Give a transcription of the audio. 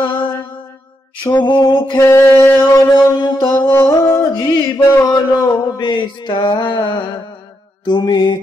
সম্মুখে অনন্ত জীবন বিস্তার, তুমি।